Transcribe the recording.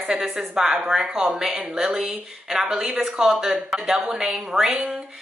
I said, this is by a brand called Mint and Lily, and I believe it's called the Double Name Ring.